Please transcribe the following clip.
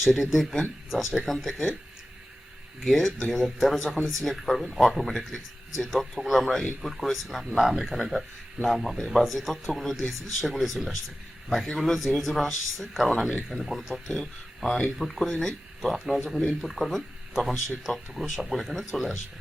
সেটি দেখবেন। জাস্ট এখান থেকে গিয়ে 2013 যখনই সিলেক্ট করবেন, অটোমেটিকলি যে তথ্যগুলো আমরা ইনপুট করেছিলাম, নাম এখানে নাম হবে, বা যে তথ্যগুলো দিয়েছি সেগুলো চলে আসছে। বাকিগুলো 0 0 আসছে, কারণ আমি এখানে কোনো তথ্য ইনপুট করি নাই। তো আপনারা যখন ইনপুট করবেন তখন সেই তথ্যগুলো সবগুলো এখানে চলে আসবে।